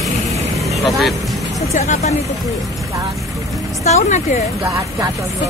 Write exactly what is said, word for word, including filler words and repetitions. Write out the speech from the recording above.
Covid. Sejak kapan itu, Bu? Setahun ada? Enggak ada.